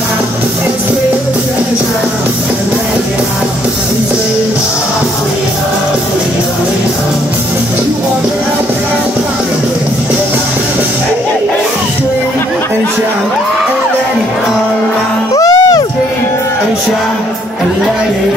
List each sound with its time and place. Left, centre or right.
15.3 s music: left